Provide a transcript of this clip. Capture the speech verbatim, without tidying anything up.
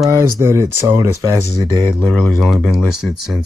Surprised that it sold as fast as it did. Literally, it's only been listed since.